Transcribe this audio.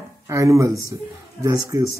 animals. जैसे।